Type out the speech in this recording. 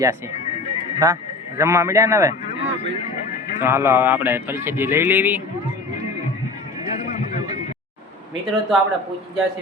જશે. હા, જમવા મળ્યા ને હવે તો હાલો, હવે આપણે પરિષદી લઈ લેવી. મિત્રો, તો આપણે પહોંચી જશે.